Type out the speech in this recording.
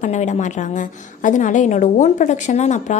பண்ண விட மாட்டாங்க. அதனால என்னோட ஓன் ப்ரொடக்ஷன்லாம் நான்.